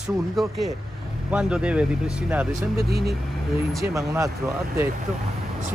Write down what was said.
Assunto che quando deve ripristinare i Sanpietrini, insieme a un altro addetto, si